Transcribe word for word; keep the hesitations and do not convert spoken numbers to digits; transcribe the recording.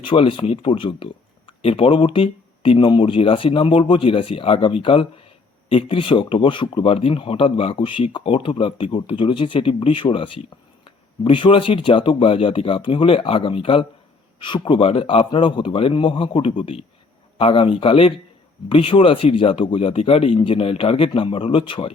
চুয়াল্লিশ মিনিট পর্যন্ত। এর পরবর্তী তিন নম্বর যে রাশির নাম বলবো, যে রাশি আগামীকাল একত্রিশে অক্টোবর শুক্রবার দিন হঠাৎ বা আকস্মিক অর্থপ্রাপ্তি করতে চলেছে, সেটি বৃষ রাশি। বৃষ রাশির জাতক বা জাতিকা আপনি হলে আগামীকাল শুক্রবার আপনারাও হতে পারেন মহাকোটিপতি। আগামীকালের বৃষ রাশির জাতক ও জাতিকার in general target number হলো ছয়।